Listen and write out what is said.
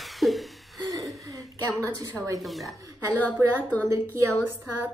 কেমন আছো সবাই তোমরা? হ্যালো আপুরা, তোমাদের কি অবস্থা?